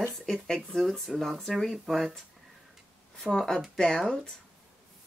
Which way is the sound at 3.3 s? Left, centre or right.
Centre.